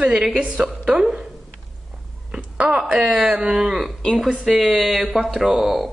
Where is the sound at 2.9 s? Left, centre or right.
Centre.